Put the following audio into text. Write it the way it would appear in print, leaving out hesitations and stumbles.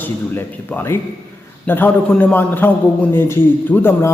ရှိသူလည်းဖြစ်ပါတယ်။2001ခုနှစ်မှ2009ခုနှစ်အထိဒုသမ္မတ။